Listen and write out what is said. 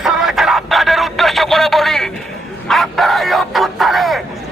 রয়েছেন, আপনাদের উদ্দেশ্য করে বলি, আপনারা এই অভ্যুত্থানে।